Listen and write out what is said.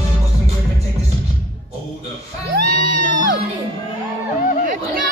Hold up.